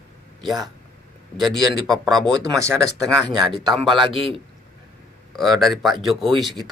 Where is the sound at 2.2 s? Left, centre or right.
Centre.